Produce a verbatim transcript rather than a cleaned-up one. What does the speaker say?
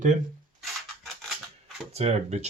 Це якби.